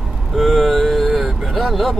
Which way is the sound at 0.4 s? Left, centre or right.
Centre.